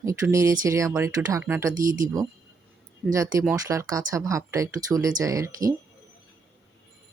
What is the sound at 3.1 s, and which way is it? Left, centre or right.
Speech, centre.